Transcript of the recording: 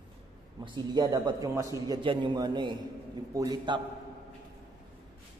Masilya, dapat yung masilya dyan yung ano eh, yung pulley top.